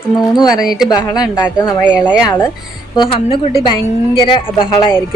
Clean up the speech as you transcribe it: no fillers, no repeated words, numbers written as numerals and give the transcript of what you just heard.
എന്ന് പറഞ്ഞിട്ട് ബഹളം ഉണ്ടാക്കുക നമ്മുടെ ഇളയാള്. അപ്പോൾ ഹംനക്കുട്ടി ഭയങ്കര ബഹളമായിരിക്കും.